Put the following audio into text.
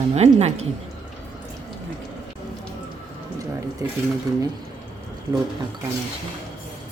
નાખીને જો આ રીતે ધીમે ધીમે લોટ નાખવાનો છે.